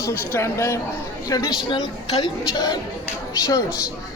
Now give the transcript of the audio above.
Standard traditional culture shirts.